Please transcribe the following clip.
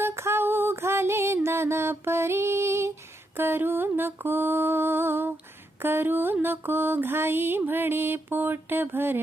खाऊ घाले नाना परी. करू नको, करू नको घाई म्हणे पोट भर.